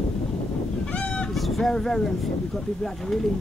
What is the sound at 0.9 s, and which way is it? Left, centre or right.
Goose, left.